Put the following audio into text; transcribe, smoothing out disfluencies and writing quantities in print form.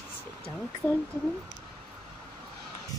It's a bit dark then, didn't it?